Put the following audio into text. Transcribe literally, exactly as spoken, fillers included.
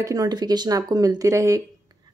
की नोटिफिकेशन आपको मिलती रहे।